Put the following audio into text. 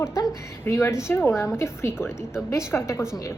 করতাম, রিওয়ার্ড হিসেবে ওরা আমাকে ফ্রি করে দিত। বেশ কয়েকটা কোচিং।